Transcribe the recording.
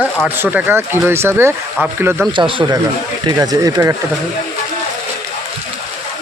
800 টাকা কিলো হিসাবে, হাফ কিলোর দাম 400 টাকা। ঠিক আছে, এই প্যাকেটটা দেখুন।